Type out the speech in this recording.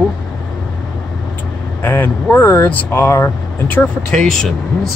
And words are interpretations.